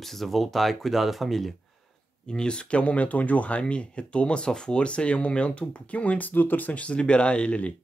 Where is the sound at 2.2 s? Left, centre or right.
Left.